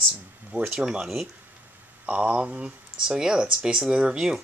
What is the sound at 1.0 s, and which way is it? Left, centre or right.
Speech, centre.